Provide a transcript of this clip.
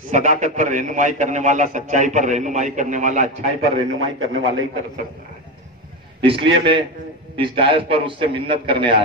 सदाकत पर रहनुमाई करने वाला, सच्चाई पर रहनुमाई करने वाला, अच्छाई पर रहनुमाई करने वाला ही कर सकता है। इसलिए मैं इस डायस पर उससे मिन्नत करने आया।